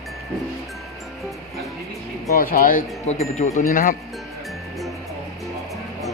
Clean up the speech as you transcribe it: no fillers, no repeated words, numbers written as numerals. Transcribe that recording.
ก็ใช้ตัวเก็บประจุตัวนี้นะครับ